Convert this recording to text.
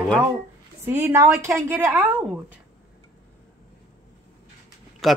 See, now I can't get it out.